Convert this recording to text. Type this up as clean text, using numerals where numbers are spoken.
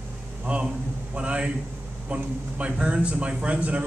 When my parents and my friends and everyone.